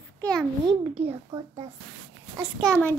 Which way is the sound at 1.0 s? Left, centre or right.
Centre.